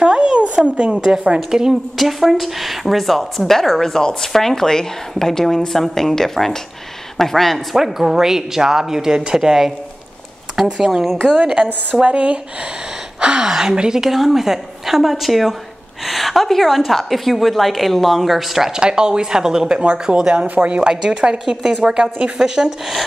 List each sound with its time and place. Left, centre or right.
0.0 s a sound: right
0.7 s a woman's voice: right
1.5 s speech: centre
2.0 s a woman's voice: centre
3.9 s a woman's voice: centre
7.7 s speech: centre
11.3 s a woman's voice: right
13.5 s a woman's voice: centre
14.0 s a woman's voice: centre
18.7 s a woman's voice: right
19.8 s speech: right
20.2 s a woman's voice: right
20.4 s a woman's voice: right
22.4 s speech: centre